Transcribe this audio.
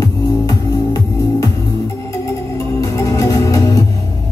(no speech)